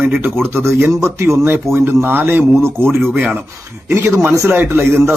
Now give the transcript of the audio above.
വേണ്ടിയിട്ട് കൊടുത്തത് 81.43 കോടി രൂപയാണ്. എനിക്കത് മനസ്സിലായിട്ടില്ല, ഇതെന്താ.